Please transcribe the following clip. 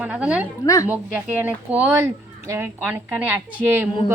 না জানেন? না। মোক দেখে এনে কল অনেকখানি আছে মুখ।